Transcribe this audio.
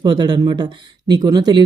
పోతాడనమాట. నీకున్న తెలివి.